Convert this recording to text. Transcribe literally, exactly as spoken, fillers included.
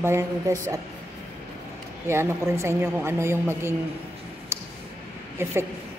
Bayan ko guys, at iano ko rin sa inyo kung ano yung maging effect.